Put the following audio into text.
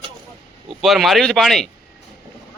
ઉપર માર્યું છે પાણી.